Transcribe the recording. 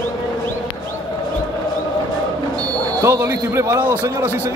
Todo listo y preparado, señoras y señores.